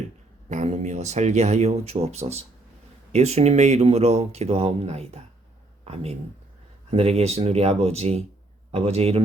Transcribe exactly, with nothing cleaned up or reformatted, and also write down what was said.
나누며 살게 하여 주옵소서. 예수님의 이름으로 기도하옵나이다. 아멘. 하늘에 계신 우리 아버지, 아버지의 이름.